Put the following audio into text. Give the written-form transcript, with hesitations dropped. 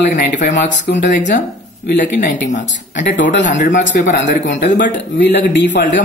వాళ్ళకి 95 మార్క్స్కి ఉంటుంది ఎగ్జామ్, వీళ్ళకి 90 మార్క్స్. అంటే total 100 marks paper అందరికీ ఉంటుంది. బట్ వీళ్ళకి డిఫాల్ట్ గా